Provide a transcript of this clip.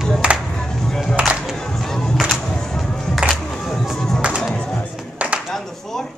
Down the floor.